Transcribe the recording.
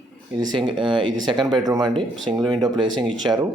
ఇది second bedroom అండి. Single window placing ఇచ్చారు.